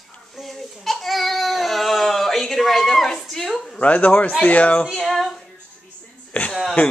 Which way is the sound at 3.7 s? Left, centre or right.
Left.